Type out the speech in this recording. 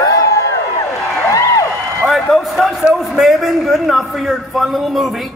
All right, those stunts, those may have been good enough for your fun little movie.